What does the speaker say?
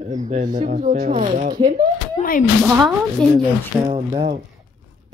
And then I She was gonna try to found out. kidnap you? My mom in your And then I found out.